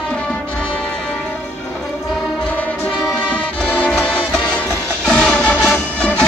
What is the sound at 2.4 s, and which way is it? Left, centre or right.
Music, left.